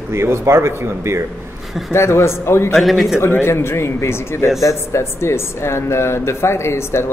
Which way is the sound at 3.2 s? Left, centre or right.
Left.